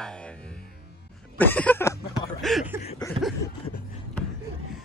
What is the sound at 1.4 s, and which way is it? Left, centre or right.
Throat clearing, centre.